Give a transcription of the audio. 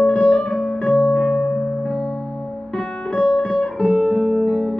(no speech)